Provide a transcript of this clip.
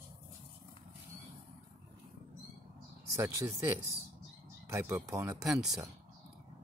Such as this, Piper ponapense.